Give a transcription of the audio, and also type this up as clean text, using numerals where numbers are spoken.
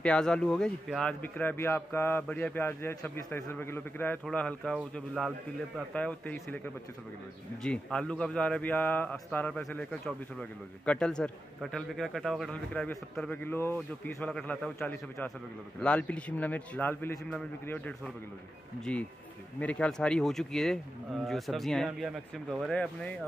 प्याज आलू हो गया जी? प्याज बिक रहा है अभी आपका बढ़िया प्याज है 26-23 रुपये किलो बिक रहा है। थोड़ा हल्का वो जब लाल पीले आता है वो 23 से लेकर 25 रुपये किलो जी। जी। आलू का बाजार अभी 17 रुपये से लेकर 24 रुपये किलो जी। कटहल सर? कटहल बिक रहा है, कटा हुआ कटहल बिक रहा है अभी 70 रुपये किलो। जो पीस वाला कटहल आता है वो 40 से 50 रुपये किलो बिक रहा है। लाल पीली शिमला मिर्च? लाल पीली शिमला मिर्च बिक रही है 150 रुपये किलो जी। जी, मेरे ख्याल सारी हो चुकी है जो सब्जियां हैं। भैया मैक्सिमम कवर है अपने।